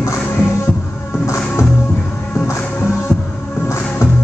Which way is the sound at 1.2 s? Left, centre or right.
Left.